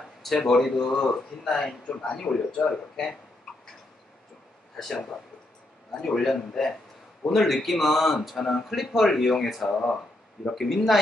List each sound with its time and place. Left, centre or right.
0.2 s speech: centre
1.5 s speech: centre
5.9 s speech: centre